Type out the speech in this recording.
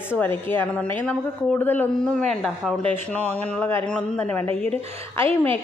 വരയ്ക്കുകയാണെന്നുണ്ടെങ്കിൽ നമുക്ക് കൂടുതലൊന്നും വേണ്ട, ഫൗണ്ടേഷനോ അങ്ങനെയുള്ള കാര്യങ്ങളൊന്നും തന്നെ വേണ്ട. ഈ ഒരു ഐ.